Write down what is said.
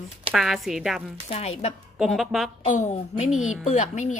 ตาสีดำ ใช่แบบ กลมบ๊อกบ๊อก โอ้ไม่มีเปลือกไม่มี